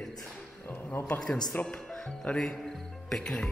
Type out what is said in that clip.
Jo, naopak ten strop tady pěkný.